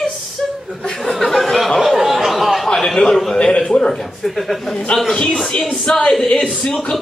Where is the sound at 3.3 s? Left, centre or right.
Left.